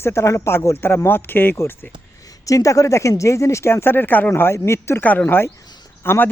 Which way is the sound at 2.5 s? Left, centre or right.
Left.